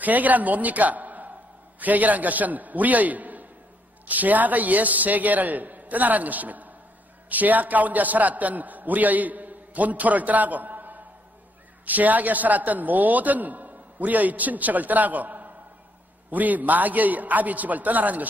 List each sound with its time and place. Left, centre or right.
0.0 s a man's voice: right